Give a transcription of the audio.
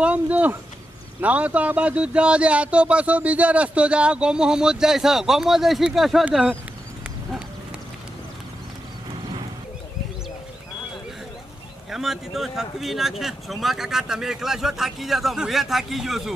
આમ જો ના તો આ બાજુ જ જવા દે, આ તો પાછો બીજો રસ્તો છે, આ ગોમો હમો જ જાય છે, ગોમો જઈશી કશો જ. એમાંથી તો થકવી નાખે. સોમા કાકા, તમે એકલા છો થાકી જશો, હું એ થાકી ગયો છું.